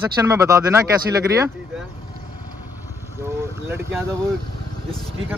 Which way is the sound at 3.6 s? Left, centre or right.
Centre.